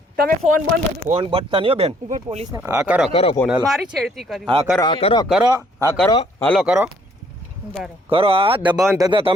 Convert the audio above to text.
તમે ફોન બંધ બધું. ફોન બટતા નહીં હો બેન. ઉપર પોલીસને. હા, કરો કરો ફોન, હાલો. મારી છેડતી કરી. હા, કરો, હા, કરો કરો, હા, કરો, હાલો, કરો. બરો. કરો. આ દબાણ ધંધા.